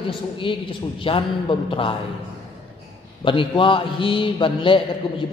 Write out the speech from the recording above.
Jingsngew ïeit, ka jingsngewjan bad U Trai. Bad ngi kwah hi ban leh katkum ka